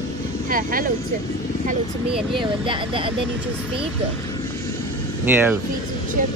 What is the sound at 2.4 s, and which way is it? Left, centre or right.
Speech, centre.